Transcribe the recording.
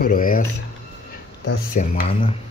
Essa da semana.